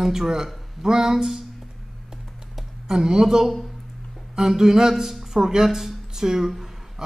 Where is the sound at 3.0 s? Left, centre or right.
Right.